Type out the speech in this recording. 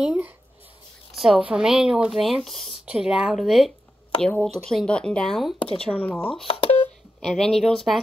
So for manual advance, to get out of it, you hold the clean button down to turn them off, and then he goes back.